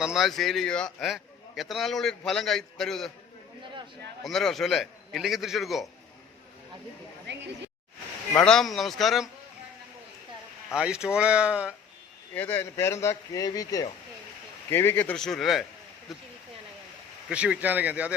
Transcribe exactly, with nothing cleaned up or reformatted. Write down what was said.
നന്നായി സെയിൽ ചെയ്യുക. ഏ എത്ര നാളിനുള്ളിൽ ഫലം കൈ തരും ഇത്? ഒന്നര വർഷം അല്ലേ? ഇല്ലെങ്കിൽ തിരിച്ചെടുക്കുമോ? മാഡം നമസ്കാരം. ആ ഈ സ്റ്റോള് ഏത്, അതിന് പേരെന്താ? K V കെയോ? K V K Thrissur അല്ലേ? ഇത് കൃഷി വിജ്ഞാന കേന്ദ്രം. അത്.